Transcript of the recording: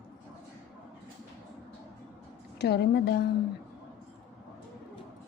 Sorry, madam.